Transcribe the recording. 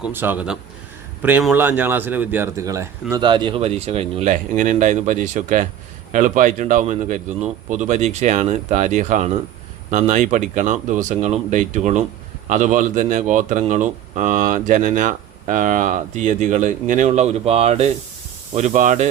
സ്വാഗതം. പ്രിയമുള്ള അഞ്ചാം ക്ലാസ്സിലെ വിദ്യാർത്ഥികളെ, ഇന്ന് താരീഖ് പരീക്ഷ കഴിഞ്ഞു അല്ലേ? എങ്ങനെയുണ്ടായിരുന്നു പരീക്ഷയൊക്കെ? എളുപ്പമായിട്ടുണ്ടാവുമെന്ന് കരുതുന്നു. പൊതുപരീക്ഷയാണ്, താരീഖാണ്. നന്നായി പഠിക്കണം. ദിവസങ്ങളും ഡേറ്റുകളും അതുപോലെ തന്നെ ഗോത്രങ്ങളും ജനന തീയതികൾ, ഇങ്ങനെയുള്ള ഒരുപാട് ഒരുപാട്.